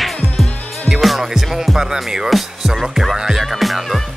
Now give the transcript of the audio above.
Y bueno, nos hicimos un par de amigos, son los que van allá caminando.